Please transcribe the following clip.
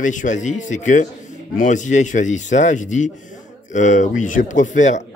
J'avais choisi, c'est que moi aussi j'avais choisi ça. J'ai dit, oui, je préfère.